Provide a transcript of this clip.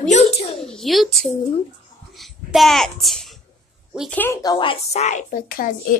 YouTube that we can't go outside because it